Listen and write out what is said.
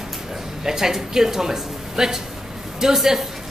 They try to kill Thomas. But Joseph.